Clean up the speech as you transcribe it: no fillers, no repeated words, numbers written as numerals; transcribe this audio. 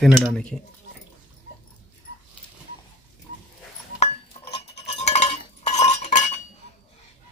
తినడానికి.